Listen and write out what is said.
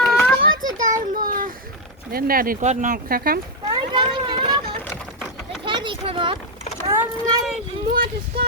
Til dig, mor. Den der, det er godt nok. Kom. Jeg kan ikke komme op. Nej, mor, det står.